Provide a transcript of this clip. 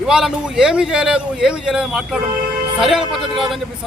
ఇవాళ నువ్వు ఏమీ చేయలేదు, ఏమీ చేయలేదు మాట్లాడడం సరైన పద్ధతి కాదని చెప్పి.